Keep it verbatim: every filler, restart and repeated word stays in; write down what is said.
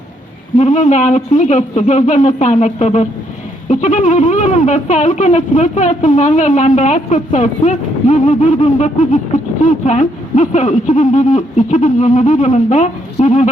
Durumun vehametini göster, gözlerine sermektedir. iki bin yirmi yılında sağlık emekçileri tarafından verilen beyaz kod sayısı yirmi bir bin dokuz yüz kırk iki iken bu sayı iki bin bir, iki bin yirmi bir yılında yirmi